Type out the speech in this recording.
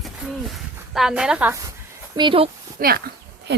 นี่ตามนี้นะคะ มีทุกเนี่ย